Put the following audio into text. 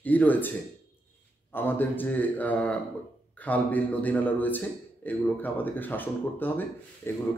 রয়েছে, আমাদের যে খাল বিল নদী নালা রয়েছে, এগুলোকে আমাদেরকে শাসন করতে হবে, এগুলোকে।